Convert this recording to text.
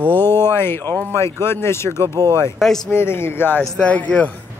Boy, oh my goodness, you're a good boy. Nice meeting you guys. Thank you.